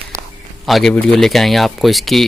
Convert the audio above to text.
आगे वीडियो लेके आएंगे आपको इसकी।